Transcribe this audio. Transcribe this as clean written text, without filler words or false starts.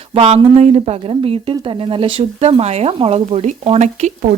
വാങ്ങുന്നതിന് പകരം വീട്ടിൽ തന്നെ നല്ല ശുദ്ധമായ മുളക് പൊടി ഉണക്കി പൊടി.